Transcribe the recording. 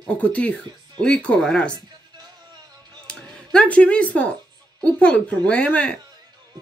Oko tih likova raznih. Znači, mi smo upali u probleme.